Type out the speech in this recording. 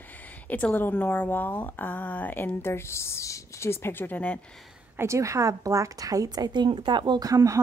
It's a little narwhal, and she's pictured in it. I do have black tights, I think, that will come home.